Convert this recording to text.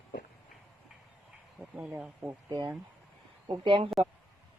เฮ็ดไว้แล้ว ปลูกแตง ปลูกแตงสอง